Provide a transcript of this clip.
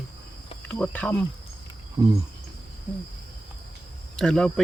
ตัวธรรม แต่เราไป